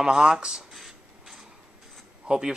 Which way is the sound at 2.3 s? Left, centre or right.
Right.